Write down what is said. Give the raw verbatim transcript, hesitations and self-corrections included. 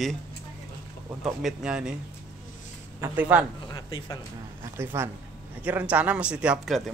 Untuk midnya ini aktifan. Aktifan. Nah, aktifan. Ini rencana mesti di-upgrade ya.